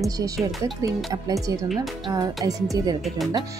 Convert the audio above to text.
അതിനുശേഷം എടുത്ത് cream apply ചെയ്തൊന്ന് ഐസിങ് ചെയ്തെടുത്തിട്ടുണ്ട്.